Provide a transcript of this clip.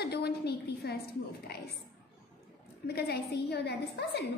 Don't make the first move, guys, because I see here that this person